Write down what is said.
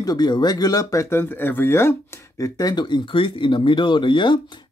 To be a regular pattern every year. They tend to increase in the middle of the year.